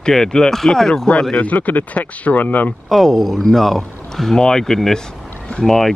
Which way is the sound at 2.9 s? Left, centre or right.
Centre.